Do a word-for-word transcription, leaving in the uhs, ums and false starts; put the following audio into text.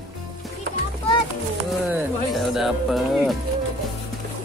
Dapat. Wih, saya dapet.